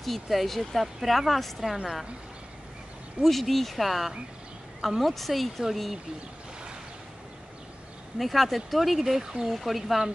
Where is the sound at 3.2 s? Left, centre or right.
Centre.